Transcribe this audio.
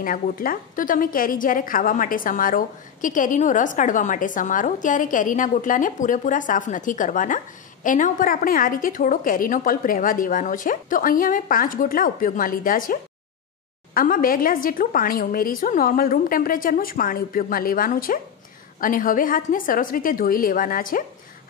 ગોટલા. તો તમે કેરી જ્યારે ખાવા માટે સમારો કે કેરીનો રસ કાઢવા માટે સમારો ત્યારે કેરીના ગોટલાને પૂરેપૂરા સાફ નથી કરવાના. એના ઉપર આપણે આ રીતે થોડો કેરીનો પલ્પ રહેવા દેવાનો છે. તો અહીંયા મેં 5 ગોટલા ઉપયોગમાં લીધા છે. આમાં 2 ગ્લાસ જેટલું પાણી ઉમેરીશું. નોર્મલ રૂમ ટેમ્પરેચરનું જ પાણી ઉપયોગમાં લેવાનું છે. અને હવે હાથને સરસ રીતે ધોઈ લેવાના છે.